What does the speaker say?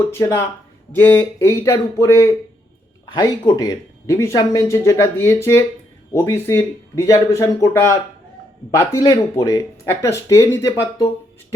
করছে না যে এইটার উপরে হাইকোর্টের ডিভিশন বেঞ্চে যেটা দিয়েছে ওবিসির রিজার্ভেশন কোটা বাতিলের উপরে একটা স্টে নিতে পারত।